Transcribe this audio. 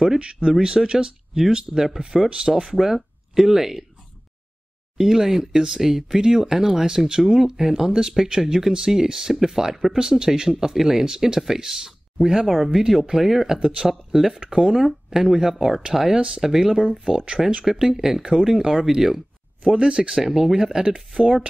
Footage, the researchers used their preferred software, ELAN. ELAN is a video analyzing tool, and on this picture you can see a simplified representation of ELAN's interface. We have our video player at the top left corner, and we have our tires available for transcripting and coding our video. For this example, we have added 4